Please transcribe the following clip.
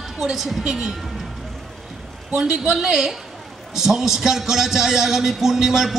পড়েছে ভেঙে। পণ্ডিত বললে, সংস্কার করা চাই আগামী পূর্ণিমার।